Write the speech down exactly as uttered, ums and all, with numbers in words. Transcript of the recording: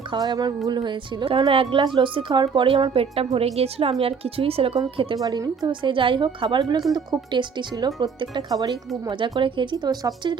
খাওয়াই আমার ভুল হয়েছিল, কারণ এক গ্লাস লস্যি খাওয়ার পরেই আমার পেটটা ভরে গিয়েছিল, আমি আর কিছুই সেরকম খেতে পারিনি। তো সে যাই হোক, খাবারগুলো কিন্তু খুব টেস্টি ছিল, প্রত্যেকটা খাবারই খুব মজা করে খেয়েছি। তবে সবচেয়ে যেটা